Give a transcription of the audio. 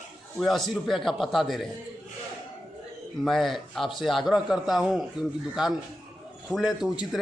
वे 80 रुपये का पत्ता दे रहे हैं। मैं आपसे आग्रह करता हूं कि उनकी दुकान खुले तो उचित।